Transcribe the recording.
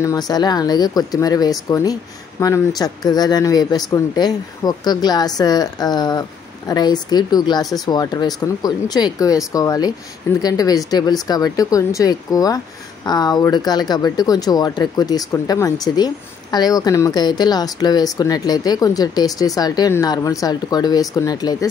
మసాలా అలాగే కొత్తిమీర వేసుకొని మనం చక్కగా దాన్ని వేపేసుకుంటే ఒక్క గ్లాస్ రైస్కి 2 గ్లాసెస్ వాటర్ వేసుకొని కొంచెం ఎక్కువ వేసుకోవాలి, ఎందుకంటే వెజిటేబుల్స్ కాబట్టి కొంచెం ఎక్కువ ఉడకాలి కాబట్టి కొంచెం వాటర్ ఎక్కువ తీసుకుంటే మంచిది. అలాగే ఒక నిమ్మకాయ అయితే లాస్ట్లో వేసుకున్నట్లయితే కొంచెం tasty salt and normal salt కూడా వేసుకున్నట్లయితే.